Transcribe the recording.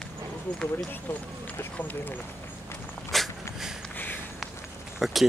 Google говорит, что пешком 2 минуты. Окей.